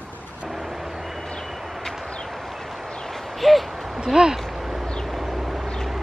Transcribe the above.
Да.